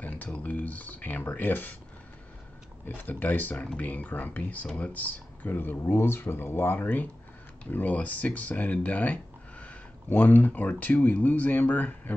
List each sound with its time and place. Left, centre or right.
0.0 s speech: left
3.0 s speech: left